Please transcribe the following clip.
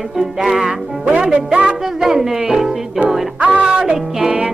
To die. Well, the doctors and nurses doing all they can.